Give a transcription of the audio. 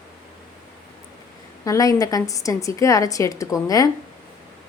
நல்லா இந்த கன்சிஸ்டன்சிக்கு அரைச்சி எடுத்துக்கோங்க.